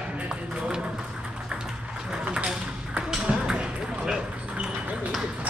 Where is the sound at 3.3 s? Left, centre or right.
Right.